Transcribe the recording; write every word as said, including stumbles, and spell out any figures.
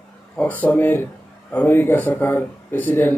অক্সফামের America শাখার president.